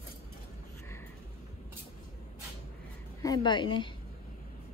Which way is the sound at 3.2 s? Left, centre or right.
Centre.